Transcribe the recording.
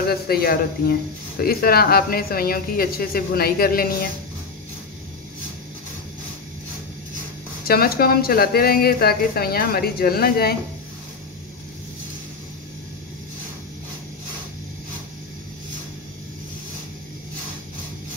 तैयार होती हैं। तो इस तरह आपने सेवइयों की अच्छे से भुनाई कर लेनी है। चम्मच को हम चलाते रहेंगे ताकि सेवइयाँ हमारी जल ना जाएं।